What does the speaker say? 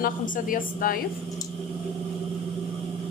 5 ديال الصدايف.